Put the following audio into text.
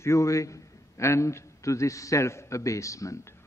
Fury and to this self-abasement.